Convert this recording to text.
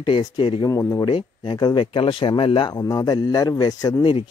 Tasty ആയിരിക്കും. ഒന്നും കൂടി ഞങ്ങൾക്കത് വെക്കാനുള്ള ക്ഷമയല്ല. ഒന്നാമത് എല്ലാവരും വിശന്നിരിക്കും.